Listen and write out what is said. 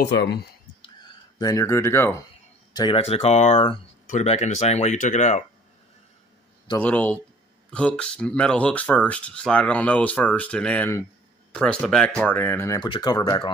Both of them, then you're good to go. Take it back to the car, put it back in the same way you took it out. The little hooks, metal hooks first, slide it on those first, and then press the back part in, and then put your cover back on.